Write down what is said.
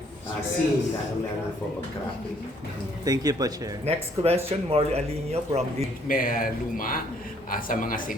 Scene, lalong-lalo na po pag traffic. Thank you po, Chair. Next question, Morley Alinio from May luma sa mga.